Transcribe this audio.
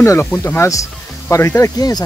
Uno de los puntos más para visitar aquí en San